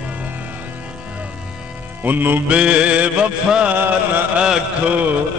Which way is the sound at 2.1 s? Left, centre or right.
Right.